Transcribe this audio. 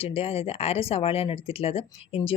അതായത് അര സവാളയാണ് എടുത്തിട്ടുള്ളത്. ഇഞ്ചി.